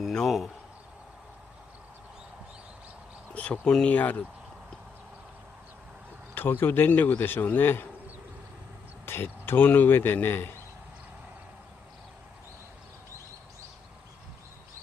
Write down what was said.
のそこにある東京電力でしょうね。鉄塔の上でね。